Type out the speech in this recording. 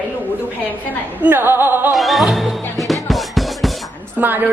หรูดูแพงแค่ไหน No. อย่างนี้แน่นอนอีสาน มา